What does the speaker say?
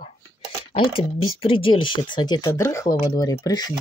А это беспредельщица где-то дрыхла во дворе, пришли.